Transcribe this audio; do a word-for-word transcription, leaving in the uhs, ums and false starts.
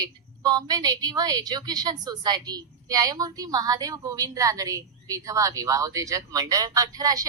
Bombay native education society, न्यायमूर्ती महादेव गोविंद रानडे. विधवा विवाहोत्तेजक मंडळ, अठराशे.